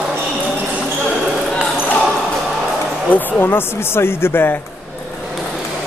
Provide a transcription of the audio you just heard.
Of, o nasıl bir sayıydı be.